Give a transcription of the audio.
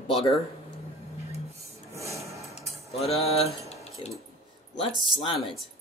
Bugger. But, okay, let's slam it.